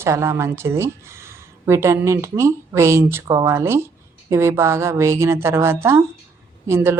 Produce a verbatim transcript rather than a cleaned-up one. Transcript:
చాలా మంచిది. వీటన్నింటినీ వేయించుకోవాలి. ఇవి బాగా వేగిన తర్వాత ఇందులో.